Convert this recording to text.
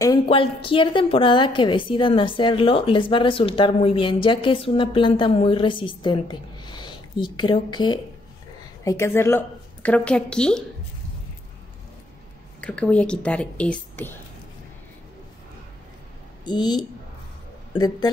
En cualquier temporada que decidan hacerlo, les va a resultar muy bien, ya que es una planta muy resistente. Y creo que hay que hacerlo. Creo que aquí, creo que voy a quitar este. Y de tal